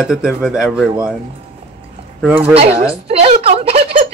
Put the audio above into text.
Competitive with everyone. Remember I'm that? still competitive.